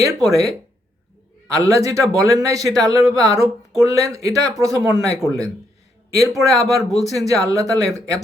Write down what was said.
এরপরে আল্লাহ যেটা বলেন নাই সেটা আল্লাহর ব্যাপারে আরোপ করলেন, এটা প্রথম অন্যায় করলেন। এরপরে আবার বলছেন যে আল্লাহ তাআলা এত